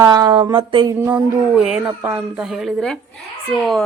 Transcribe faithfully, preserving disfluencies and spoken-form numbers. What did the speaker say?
ಮತ್ತು ಇನ್ನೊಂದು ಏನಪ್ಪ ಅಂತ ಹೇಳಿದರೆ, ಸೊ.